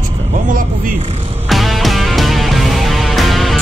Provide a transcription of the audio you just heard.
Vamos lá pro vídeo.